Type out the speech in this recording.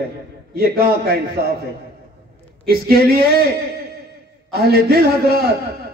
ये कहाँ का इंसाफ है? इसके लिए अहले दिल हजरात।